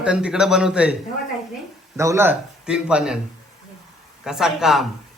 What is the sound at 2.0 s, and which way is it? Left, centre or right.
A man's voice, centre.